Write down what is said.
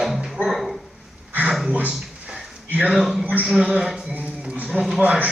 Прокурором. Ось. І я хочу звернути увагу,